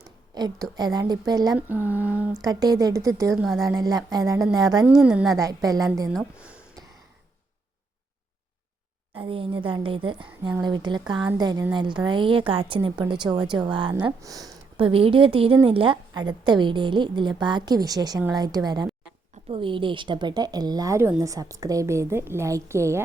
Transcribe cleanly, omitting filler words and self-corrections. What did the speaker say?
എടുത്തു. ഏതാണ്ട് ഇപ്പോൾ എല്ലാം കട്ട് ചെയ്തെടുത്ത് തീർന്നു. അതാണെല്ലാം ഏതാണ്ട് നിറഞ്ഞു നിന്നതാണ്, ഇപ്പം എല്ലാം തിന്നു. അത് കഴിഞ്ഞ് ദാണ്ട് ഇത് ഞങ്ങളെ വീട്ടിൽ കാന്താരി നിറയെ കാച്ചി നിൽപ്പുണ്ട്, ചൊവ്വ ചൊവ്വാന്ന്. അപ്പോൾ വീഡിയോ തീരുന്നില്ല, അടുത്ത വീഡിയോയിൽ ഇതിലെ ബാക്കി വിശേഷങ്ങളായിട്ട് വരാം. അപ്പോൾ വീഡിയോ ഇഷ്ടപ്പെട്ട എല്ലാവരും ഒന്ന് സബ്സ്ക്രൈബ് ചെയ്ത് ലൈക്ക് ചെയ്യുക.